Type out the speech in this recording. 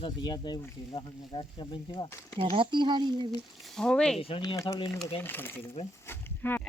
યાદ આવ્યું કે લહણિયા ગાંઠિયા બંધ થયા. રાતી હારી લેવી. હવે. પછી સણિયા સોલીનું તો કેન્સલ કર્યું ભાઈ. હા.